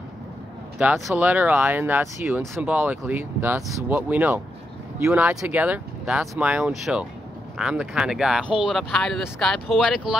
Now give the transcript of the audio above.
That's a letter I and that's you, and symbolically, that's what we know. You and I together, that's my own show. I'm the kind of guy, I hold it up high to the sky, poetic life.